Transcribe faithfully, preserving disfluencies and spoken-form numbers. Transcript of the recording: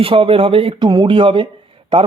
সবের হবে, একটু মুড়ি হবে। তার।